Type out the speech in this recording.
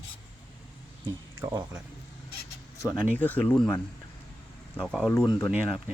นี่ก็ออกแล้ว ส่วนอันนี้ก็คือรุ่นมัน เราก็เอารุ่นตัวนี้นะครับ